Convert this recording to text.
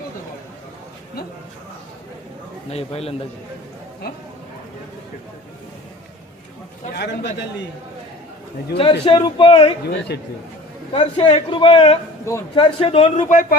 नाही, पहिल्यांदाच. 400 रुपये. जीवन शेटचे. 401 रुपये, 402 रुपये.